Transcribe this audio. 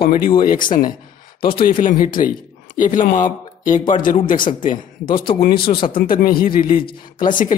Comedy और action है। दोस्तों ये फिल्म हिट रही। ये फिल्म आप एक बार जरूर देख सकते हैं। दोस्तों 1977 में ही रिलीज क्लासिकल।